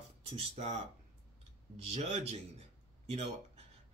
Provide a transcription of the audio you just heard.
To stop judging. You know,